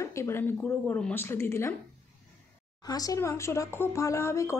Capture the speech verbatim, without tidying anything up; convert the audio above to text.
এবার আমি গুঁড়ো গরম মশলা দিয়ে দিলাম। হাঁসের মাংসটা খুব ভালোভাবে।